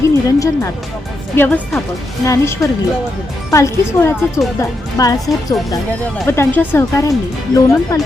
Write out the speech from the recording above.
निरंजननाथ, व्यवस्थापक ज्ञानेश्वर वीर, पालखी सोहळ्याचे चोपदार बाळासाहेब चोपदार व त्यांच्या सहकाऱ्यांनी लोणंद पालखी.